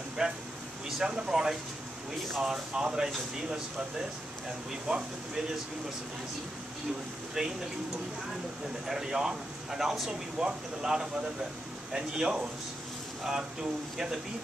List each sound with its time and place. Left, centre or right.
0.2 s speech: centre
0.8 s a sound: centre
1.1 s speech: centre
4.8 s speech: centre
7.4 s speech: centre
8.8 s speech: centre
13.6 s speech: centre